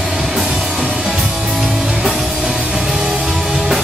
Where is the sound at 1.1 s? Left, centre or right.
Centre.